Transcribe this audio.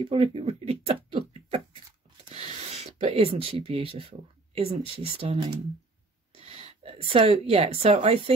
People who really don't like that card. But isn't she beautiful? Isn't she stunning? So yeah, so I think.